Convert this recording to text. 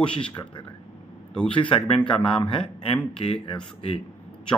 कोशिश करते रहे। तो उसी सेगमेंट का नाम है MKSA।